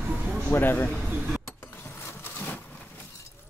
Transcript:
Whatever.